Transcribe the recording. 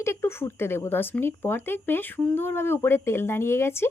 একটু ফুটতে দেবো। 10 মিনিট পর দেখবে সুন্দরভাবে উপরে তেল দাঁড়িয়ে গেছে।